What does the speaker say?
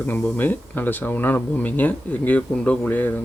பூமி நல்ல சவுண்டான பூமிங்க. எங்கேயோ குண்டோ குழியோ எதுவும்.